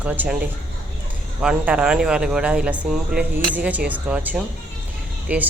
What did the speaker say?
చేసుకోవచ్చండి. వంట రాని వాళ్ళు కూడా ఇలా సింపుల్గా ఈజీగా చేసుకోవచ్చు. టేస్ట్.